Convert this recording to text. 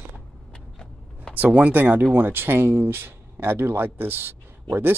So one thing I do want to change, and I do like this, where this